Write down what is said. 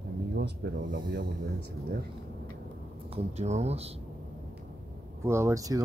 Amigos, pero la voy a volver a encender. Continuamos. Pudo haber sido.